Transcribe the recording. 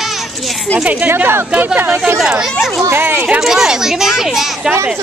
Yeah. Okay, good. Go, go, go, go, go, go. Okay, got one. Give me a key. Drop it.